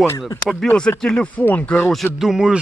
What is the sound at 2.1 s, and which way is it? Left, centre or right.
Speech, centre.